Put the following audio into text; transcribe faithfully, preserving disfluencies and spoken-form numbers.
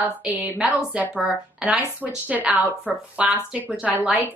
a metal zipper, and I switched it out for plastic, which I like.